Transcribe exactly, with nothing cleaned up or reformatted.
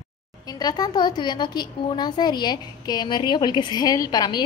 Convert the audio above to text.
Mientras tanto, estoy viendo aquí una serie que me río porque es el, para mí.